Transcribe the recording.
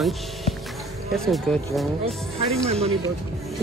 Get some good drinks. I was hiding my money book.